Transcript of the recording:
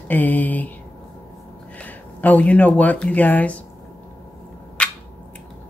Oh, you know what, you guys?